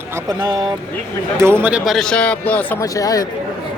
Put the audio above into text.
आपण देहूमध्ये बऱ्याचशा समस्या आहेत.